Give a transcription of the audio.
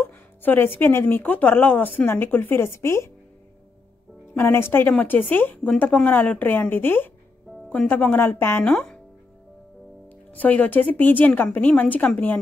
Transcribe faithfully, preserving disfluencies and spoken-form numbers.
So recipe అనేది మీకు త్వరలో వస్తుందండి, కుల్ఫీ రెసిపీ. మన నెక్స్ట్ ఐటమ్ వచ్చేసి గుంత పొంగనాలు ట్రే అండి. ఇది గుంత పొంగనాలు ప్యాను. సో ఇది వచ్చేసి పీజియన్ కంపెనీ, మంచి కంపెనీ అండి.